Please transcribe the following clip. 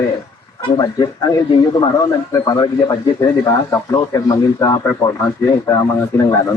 Ang budget, ang LGU dumaro, nagprepara gid budget sila, di ba? Sa float, kag mangin sa performance sila, sa mga kinahanglanon.